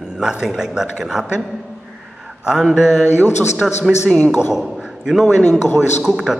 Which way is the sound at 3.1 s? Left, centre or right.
Left.